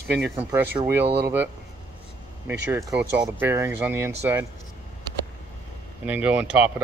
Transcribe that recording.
Spin your compressor wheel a little bit. Make sure it coats all the bearings on the inside. And then go and top it